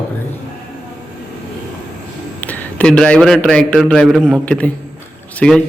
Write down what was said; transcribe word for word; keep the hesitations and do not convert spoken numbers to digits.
واپریا جی۔ تے driver, tractor driver موقعے تے سیگا جی؟